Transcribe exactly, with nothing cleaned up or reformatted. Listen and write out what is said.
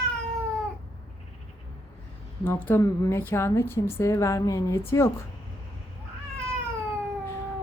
Nokta mekanı kimseye vermeye niyeti yok.